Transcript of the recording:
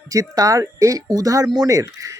যে তার এই উদার মনের।